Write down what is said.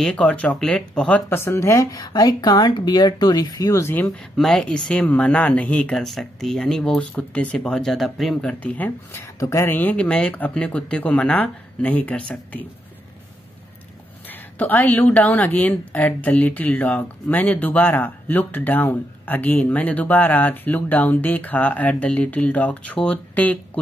Cake और chocolate बहुत पसंद है। I can't bear to refuse him, मैं इसे मना नहीं कर सकती। यानी वो उस कुत्ते से बहुत ज़्यादा प्रेम करती हैं, तो कह रही हैं कि मैं एक अपने कुत्ते को मना नहीं कर सकती। तो I look down again at the little dog, मैंने दोबारा looked down again, मैंने दोबारा लुक डाउन देखा, eight the little dog, छोटे।